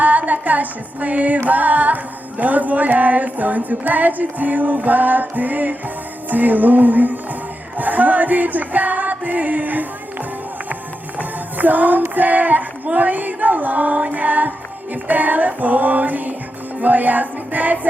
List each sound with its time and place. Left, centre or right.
0.0 s female singing: right
2.4 s music: right
11.2 s music: right